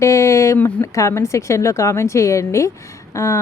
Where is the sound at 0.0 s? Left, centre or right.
Left.